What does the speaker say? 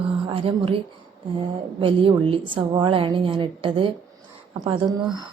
അരമുറി വലിയ ഉള്ളി സവാളയാണ് ഞാൻ ഇട്ടത്. അപ്പോൾ അതൊന്ന്